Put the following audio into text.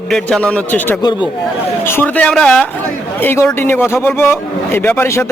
Update জানানোর চেষ্টা করব। শুরুতে আমরা এই গরুটি নিয়ে কথা বলবো এই ব্যাপারীর সাথে।